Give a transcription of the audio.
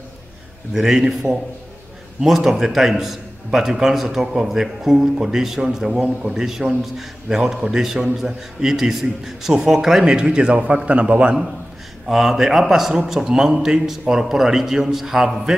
The rainfall, most of the times, but you can also talk of the cool conditions, the warm conditions, the hot conditions, etc. So for climate, which is our factor number one, the upper slopes of mountains or polar regions have very